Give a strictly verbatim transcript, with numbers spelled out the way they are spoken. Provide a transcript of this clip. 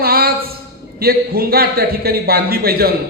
आज एक खुंगाट त्या ठिकाणी बांधली पाहिजे.